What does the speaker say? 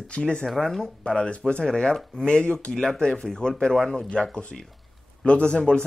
Chile serrano para después agregar medio quilate de frijol peruano ya cocido. Los desembolsamos.